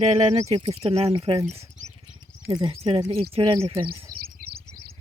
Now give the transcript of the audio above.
వీడియోలోనే చూపిస్తున్నాను ఫ్రెండ్స్. ఇది చూడండి, ఇది చూడండి ఫ్రెండ్స్.